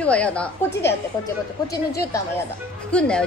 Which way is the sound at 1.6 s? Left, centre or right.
Centre.